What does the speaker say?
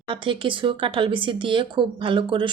সাথে কিছু কাঁঠাল বিচি দিয়ে খুব ভালো করে।